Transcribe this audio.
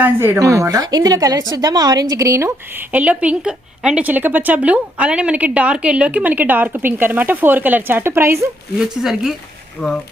Fancy item అనమాట. ఇందులో colours చూద్దాం. Orange, green, yellow, pink and చిలకపచ్చ blue, అలానే మనకి డార్క్ ఎల్లోకి మనకి డార్క్ పింక్ అనమాట. Four colour chart. Price? ఇది వచ్చేసరికి